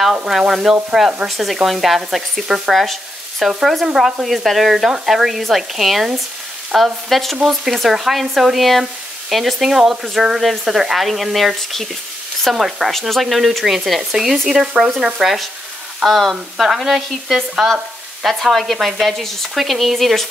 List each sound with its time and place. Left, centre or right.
0.3 s speech: centre
1.2 s stir: centre
2.0 s speech: centre
2.8 s speech: centre
3.6 s stir: centre
9.3 s speech: centre
10.6 s stir: centre
14.1 s speech: centre
16.1 s stir: centre
18.2 s stir: centre
18.8 s stir: centre